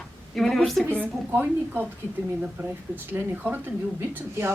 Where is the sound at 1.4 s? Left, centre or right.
Right.